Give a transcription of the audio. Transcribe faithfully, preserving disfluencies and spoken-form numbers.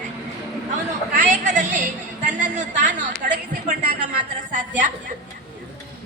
ಅವನು ಕಾಯಕದಲ್ಲಿ ತನ್ನನ್ನು ತಾನು ತೊಡಗಿಸಿಕೊಂಡಾಗ ಮಾತ್ರ ಸಾಧ್ಯ.